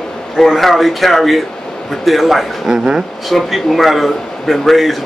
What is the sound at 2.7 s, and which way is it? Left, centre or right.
Speech, right.